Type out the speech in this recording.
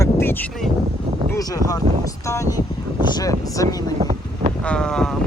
Практичний, в дуже гарному стані, вже замінені.